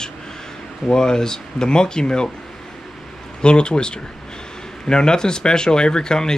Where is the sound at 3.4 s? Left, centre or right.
Left.